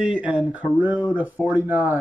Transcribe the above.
And Carew to 49.